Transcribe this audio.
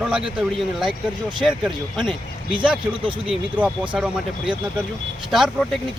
લાગે તો વિડીયોને લાઇક કરજો, શેર કરજો અને બીજા ખેડૂતો સુધી મિત્રો આ પહોંચાડવા માટે પ્રયત્ન કરજો. સ્ટાર પ્રોટેક્ટની.